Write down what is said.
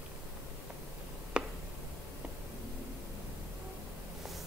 (no speech)